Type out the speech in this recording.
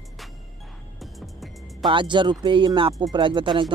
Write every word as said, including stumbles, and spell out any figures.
पाँच हज़ार रुपये ये मैं आपको प्राइस बता रहा हूँ। एकदम।